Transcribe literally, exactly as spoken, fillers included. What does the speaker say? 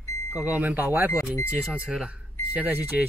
刚刚我们把外婆已经接上车了，现在去接。